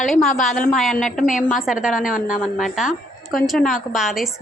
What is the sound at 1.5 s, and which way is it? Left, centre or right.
Speech, centre.